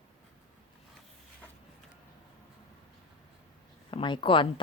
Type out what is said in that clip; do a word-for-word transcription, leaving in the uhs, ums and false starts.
สมัยก่อน